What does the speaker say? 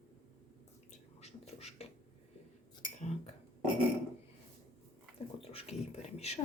Це можна трошки. Так. Так от трошки її перемішати.